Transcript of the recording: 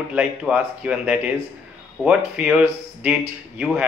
Would like to ask you, and that is, what fears did you have?